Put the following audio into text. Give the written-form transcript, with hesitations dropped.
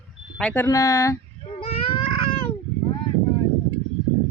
काय करणं?